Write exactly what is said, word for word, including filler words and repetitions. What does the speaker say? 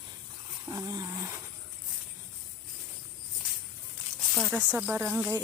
Ah, para sa barangay.